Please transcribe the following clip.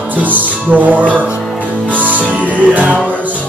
To snore. See Alice.